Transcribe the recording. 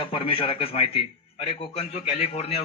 परमेश्वराकच माहिती. अरे, कोकणचो कॅलिफोर्निया.